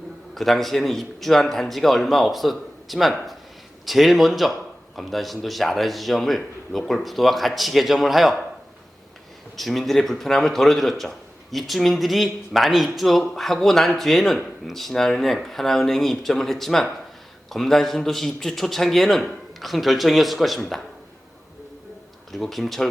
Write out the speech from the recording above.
그 당시에는 입주한 단지가 얼마 없었지만 제일 먼저 검단신도시 아라지점을 로컬푸드와 같이 개점을 하여 주민들의 불편함을 덜어드렸죠. 입주민들이 많이 입주하고 난 뒤에는 신한은행, 하나은행이 입점을 했지만 검단신도시 입주 초창기에는 큰 결정이었을 것입니다. 그리고 김철.